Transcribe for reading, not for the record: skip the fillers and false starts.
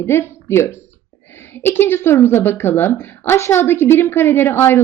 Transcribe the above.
Diyoruz. İkinci sorumuza bakalım. Aşağıdaki birim karelere ayrılan